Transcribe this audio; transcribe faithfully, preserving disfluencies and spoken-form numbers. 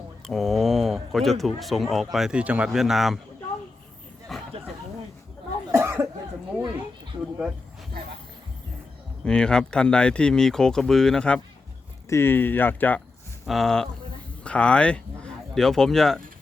โอ้ก็จะถูกส่งออกไปที่จังหวัดเวียดนาม นี่ครับท่านใดที่มีโคกระบือนะครับ ที่อยากจะเอ่อขาย เดี๋ยวผมจะ